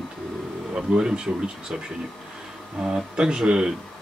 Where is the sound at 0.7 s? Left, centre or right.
Centre.